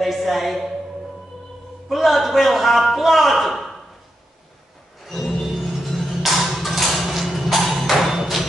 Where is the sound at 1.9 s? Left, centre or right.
Centre.